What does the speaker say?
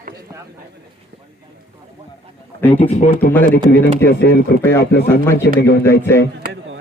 नैतिक स्पोर्ट, तुम्हाला देखील विनंती असेल, कृपया आपलं सन्मान चिन्ह घेऊन जायचंय.